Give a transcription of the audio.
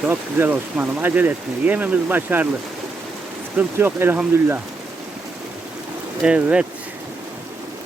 Çok güzel Osman'ım, acele etme. Yemimiz başarılı. Sıkıntı yok elhamdülillah. Evet.